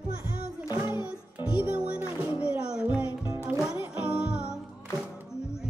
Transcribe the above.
Clowns and liars, even when I give it all away, I want it all.